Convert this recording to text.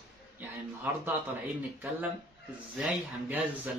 يعني النهارده طالعين نتكلم إزاي هنجهز.